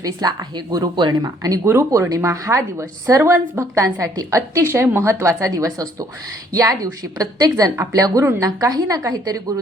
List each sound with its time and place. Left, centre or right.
0.0 s a woman's voice: right
1.6 s a woman's voice: right